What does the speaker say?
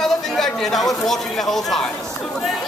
Other thing I did, I was watching the whole time.